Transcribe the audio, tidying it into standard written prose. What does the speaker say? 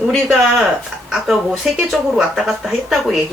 우리가 아까 뭐 세계적으로 왔다 갔다 했다고 얘기.